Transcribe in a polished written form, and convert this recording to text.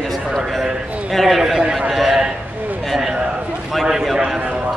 This car together. And I got to thank my dad and Michael helped me out a lot.